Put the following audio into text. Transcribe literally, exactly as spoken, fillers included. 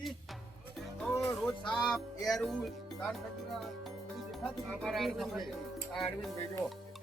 તો રોજ સાપ, એરું, ધાન ખજૂરા બધું દેખાતું. અમારા અરવિંદભાઈ, આ અરવિંદભાઈ જો.